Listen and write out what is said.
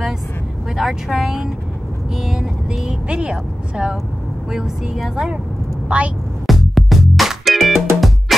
Us with our train in the video. So we will see you guys later. Bye.